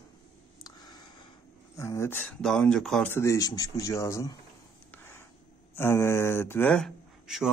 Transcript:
Evet, daha önce kartı değişmiş bu cihazın. Evet ve şu